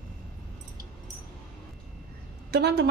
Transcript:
Teman-teman.